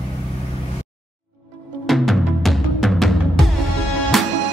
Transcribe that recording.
(no speech)